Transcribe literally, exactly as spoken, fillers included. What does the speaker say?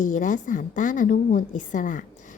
และสารต้านอนุมูลอิสระ